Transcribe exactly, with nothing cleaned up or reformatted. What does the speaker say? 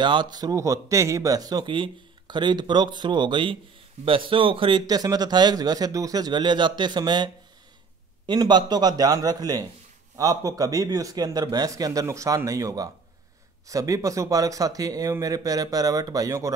ब्यात शुरू होते ही भैंसों की खरीद फरोख्त शुरू हो गई। भैंसों को खरीदते समय तथा एक जगह से दूसरे जगह ले जाते समय इन बातों का ध्यान रख लें, आपको कभी भी उसके अंदर भैंस के अंदर नुकसान नहीं होगा। सभी पशुपालक साथी एवं मेरे प्यारे प्यारे भाइयों को।